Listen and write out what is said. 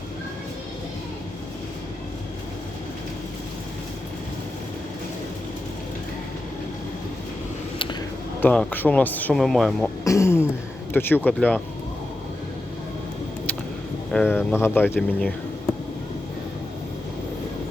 Так, що у нас, що ми маємо? Точилка для, нагадайте мені.